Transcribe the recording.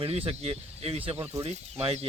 મેળવી શકીએ એ વિશે પણ થોડી માહિતી.